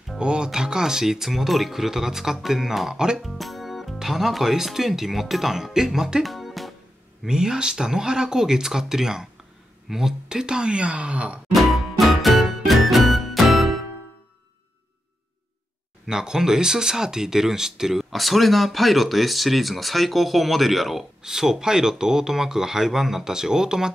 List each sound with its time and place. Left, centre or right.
0.2 s speech: centre
6.2 s music: centre
7.2 s speech: centre
11.5 s music: centre
16.1 s speech: centre
18.1 s speech: centre